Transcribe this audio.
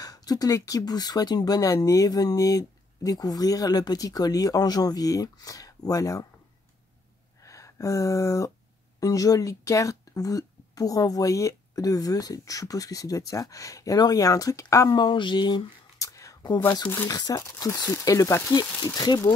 Toute l'équipe vous souhaite une bonne année. Venez découvrir le petit colis en janvier. Voilà. Une jolie carte pour envoyer de vœux. Je suppose que ça doit être ça. Et alors, il y a un truc à manger. Qu'on va s'ouvrir ça tout de suite. Et le papier est très beau.